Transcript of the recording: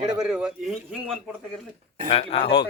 ಕಡೆ ಬರ್ರಿ, ಹಿಂಗ್ ಒಂದ್ ಫೋಟೋ ತೆಗಿರ್ಲಿ. ಹೋಗಿ.